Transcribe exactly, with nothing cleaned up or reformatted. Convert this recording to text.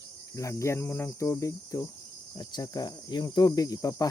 Lagyan mo ng tubig to at saka yung tubig ipapa.